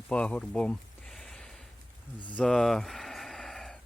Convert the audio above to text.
Пагорбом. За